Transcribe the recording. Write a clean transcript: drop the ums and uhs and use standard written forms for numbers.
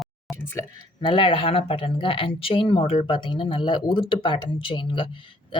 நல்ல அழகான பேட்டர்னுங்க. And chain model பார்த்தீங்கன்னா நல்ல உருட்டு பேட்டர்ன் செயினுங்க.